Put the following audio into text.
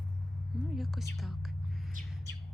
Ну, якось так.